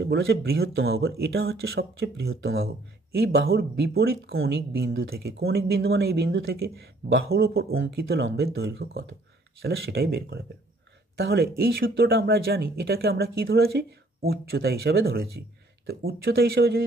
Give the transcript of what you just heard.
বলেছে বৃহত্তম বাহু, এটা হচ্ছে সবচেয়ে বৃহত্তম বাহু। এই বাহুর বিপরীত কৌণিক বিন্দু থেকে, কৌণিক বিন্দু মানে এই বিন্দু থেকে বাহুর ওপর অঙ্কিত লম্বের দৈর্ঘ্য কত, তাহলে সেটাই বের করে ফেলব। তাহলে এই সূত্রটা আমরা জানি, এটাকে আমরা কি ধরেছি? উচ্চতা হিসাবে ধরেছি। তো উচ্চতা হিসাবে যদি